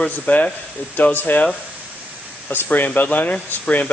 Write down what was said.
Towards the back, it does have a spray and bedliner. Spray and